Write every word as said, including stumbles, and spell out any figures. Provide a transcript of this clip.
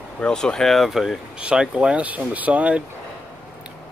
We also have a sight glass on the side.